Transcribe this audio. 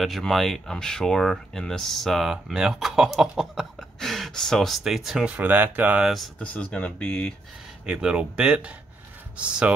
Vegemite, I'm sure, in this mail call. So stay tuned for that, guys. This is going to be a little bit. So.